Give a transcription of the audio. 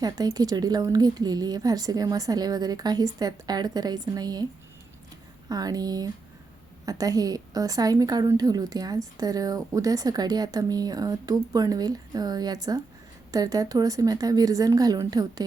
आता ही खिचडी लावून घेतलेली आहे. फारसे काही मसाले वगैरे काहीच त्यात ॲड करायचं नाही आहे. आणि आता हे साय मी काढून ठेवली होती आज, तर उद्या सकाळी आता मी तूप बनवेल याचं, तर त्यात थोडंसं मी आता विरजण घालून ठेवते.